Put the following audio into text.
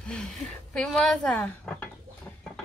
Fuimos a...